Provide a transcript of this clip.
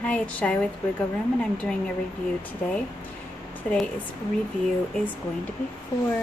Hi, it's Shy with WiggleRoom, and I'm doing a review today. Today's review is going to be for